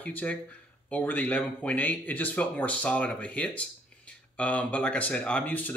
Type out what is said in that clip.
Cuetec over the 11.8. It just felt more solid of a hit. But like I said, I'm used to